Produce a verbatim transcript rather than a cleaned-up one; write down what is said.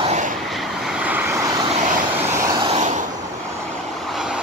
(no speech)